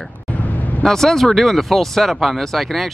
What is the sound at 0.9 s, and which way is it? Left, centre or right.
Speech, centre.